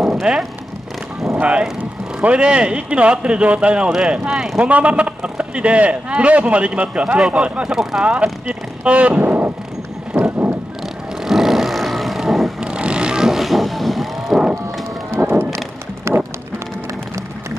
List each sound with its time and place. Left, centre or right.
0.2 s speech: centre
4.6 s a man's voice: right
8.0 s speech: right
10.1 s vehicle: centre
12.5 s vehicle: centre
15.1 s music: right
16.1 s run: right